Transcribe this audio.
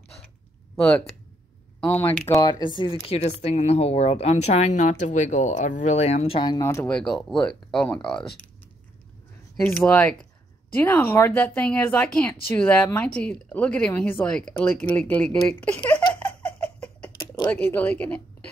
Look. Oh my God, is he the cutest thing in the whole world? I'm trying not to wiggle. I really am trying not to wiggle. Look. Oh my gosh. He's like, do you know how hard that thing is? I can't chew that. My teeth. Look at him. He's like, lick, lick, lick, lick. Look, he's licking it.